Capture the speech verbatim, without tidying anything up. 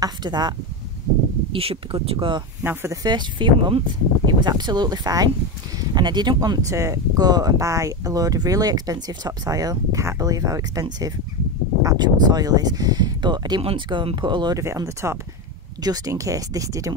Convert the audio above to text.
After that, you should be good to go. Now for the first few months, it was absolutely fine, and I didn't want to go and buy a load of really expensive topsoil. Can't believe how expensive actual soil is, but I didn't want to go and put a load of it on the top just in case this didn't